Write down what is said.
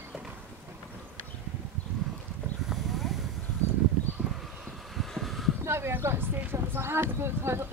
No, I got to stage, I was like, I have to go to the toilet.